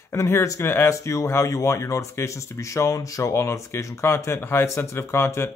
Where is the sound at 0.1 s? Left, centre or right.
Left.